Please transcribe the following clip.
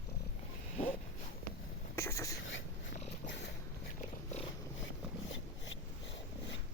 Кс-кс-кс.